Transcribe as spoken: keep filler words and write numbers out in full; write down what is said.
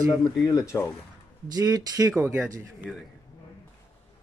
Material अच्छा होगा। जी ठीक हो गया जी। ये देखें।